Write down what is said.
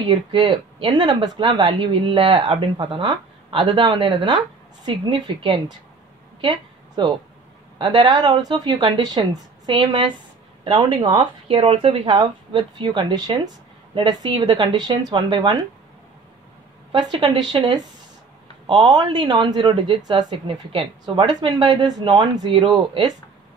இருக்கு, எந்த நம்பர்ஸ்க்குலாம் வேல்யூ இல்லை அப்படின்னு பார்த்தோம்னா அதுதான் வந்து என்னதுன்னா significant. Okay, so there are also few conditions, same as rounding off. Here also we have with few conditions. Let us see with the conditions one by one. First condition is all the non-zero digits are significant. So what is meant by this non-zero is